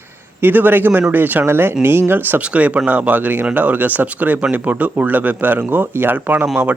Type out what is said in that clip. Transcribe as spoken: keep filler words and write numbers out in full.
இது வரைக்கும் என்னுடைய சேனலை நீங்கள் சப்ஸ்கிரைப் பண்ண பார்க்குறீங்கன்னா ஒரு சப்ஸ்கிரைப் பண்ணி போட்டு உள்ளே போய் பாருங்கோ. யாழ்ப்பாணம் மாவட்டம்.